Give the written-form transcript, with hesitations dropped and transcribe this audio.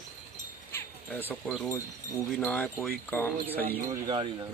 ऐसा कोई रोज वो भी ना है, कोई काम सही। रोजगार ही ना।